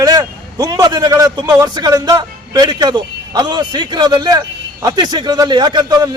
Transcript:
ತುಂಬಾ ದಿನಗಳ, ತುಂಬಾ ವರ್ಷಗಳಿಂದ ಬೇಡಿಕೆ ಅದು. ಅದು ಶೀಘ್ರದಲ್ಲೇ, ಅತಿ ಶೀಘ್ರದಲ್ಲಿ. ಯಾಕಂತಂದ್ರೆ.